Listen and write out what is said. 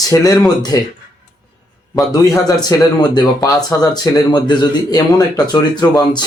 ছেলের মধ্যে বা 2000 ছেলের মধ্যে বা 5000 ছেলের মধ্যে যদি এমন একটা চরিত্রবান।